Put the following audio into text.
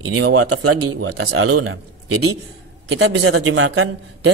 Ini waw ataf lagi, wa tas'aluna. Jadi kita bisa terjemahkan dan